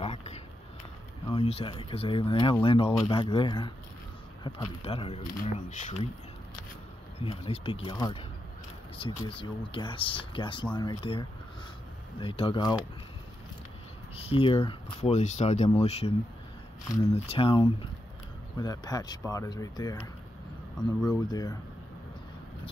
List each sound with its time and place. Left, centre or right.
0.0 s a sound: left
1.3 s speech: left
7.2 s speech: left
14.1 s speech: left
21.3 s speech: centre